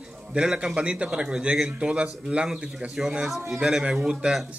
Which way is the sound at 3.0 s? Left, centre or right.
Centre.